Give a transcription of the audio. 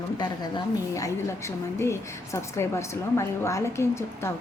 ఉంటారు కదా మీ 5 లక్షల మంది సబ్స్క్రైబర్స్లో, మరి వాళ్ళకేం చెప్తావు?